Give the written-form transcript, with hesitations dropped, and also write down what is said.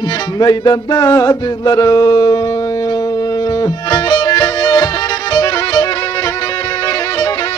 Meydandadırlar.